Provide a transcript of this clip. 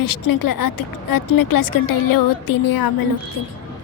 10ನೇ class ಗಂಟ ಇಲ್ಲೇ ಓದ್ತೀನಿ, ಆಮೇಲೆ ಹೋಗ್ತೀನಿ.